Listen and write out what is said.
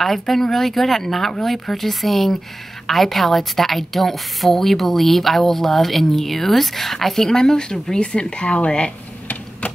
I've been really good at not really purchasing eye palettes that I don't fully believe I will love and use. I think my most recent palette